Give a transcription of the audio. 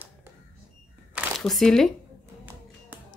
Fusilli.